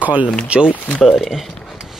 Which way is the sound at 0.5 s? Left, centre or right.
Right.